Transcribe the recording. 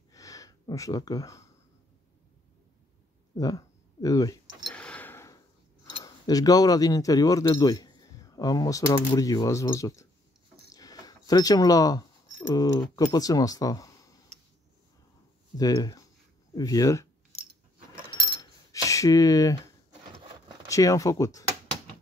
Nu știu dacă... Da? De 2. Deci gaura din interior de 2. Am măsurat burghiul, ați văzut. Trecem la căpățâna asta de vier și ce i-am făcut?